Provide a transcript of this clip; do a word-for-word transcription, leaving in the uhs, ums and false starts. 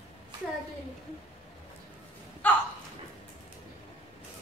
Sadly. Oh.